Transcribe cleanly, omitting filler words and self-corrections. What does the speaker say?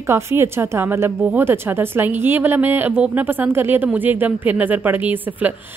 काफ़ी अच्छा था, मतलब बहुत अच्छा था सिलाई। ये वाला मैं वो अपना पसंद कर लिया तो मुझे एकदम फिर नज़र पड़ गई इस।